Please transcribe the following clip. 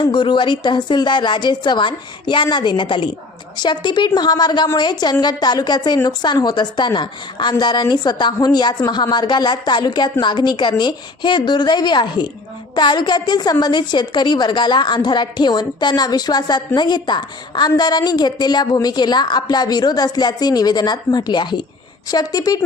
गुरुवारी तहसीलदार राजेश चव्हाण यांना देण्यात आली. शक्तीपीठ महामार्गामुळे चंदगड तालुक्याचे नुकसान होत असताना आमदारांनी स्वतःहून याच महामार्गाला तालुक्यात मागणी करणे हे दुर्दैवी आहे. तालुक्यातील संबंधित शेतकरी वर्गाला अंधारात ठेवून त्यांना विश्वासात न घेता आमदारांनी घेतलेल्या भूमिकेला आपला विरोध असल्याचे निवेदनात म्हटले आहे. शक्तीपीठ.